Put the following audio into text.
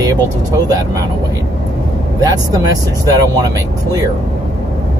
Able to tow that amount of weight. That's the message that I want to make clear.